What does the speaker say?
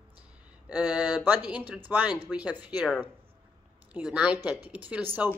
Body intertwined we have here, united. It feels so